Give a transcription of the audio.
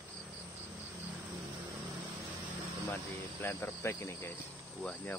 Cuma di planter bag ini guys, buahnya.